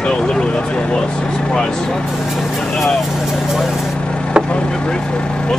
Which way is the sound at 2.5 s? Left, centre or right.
Centre.